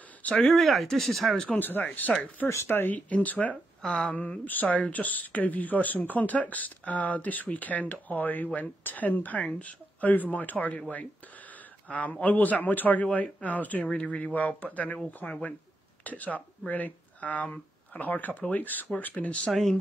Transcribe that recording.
So here we go. This is how it's gone today. So first day into it. So just gave you guys some context. This weekend I went 10 pounds over my target weight. I was at my target weight and I was doing really, really well, but then it all kind of went tits up, really. Had a hard couple of weeks. Work's been insane.